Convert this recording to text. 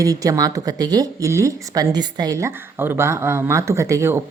ರೀತಿಯ ಮಾತುಕತೆಗೆ ಇಲ್ಲಿ ಸ್ಪಂದಿಸ್ತಾ ಇಲ್ಲ. ಅವರು ಮಾತುಕತೆಗೆ.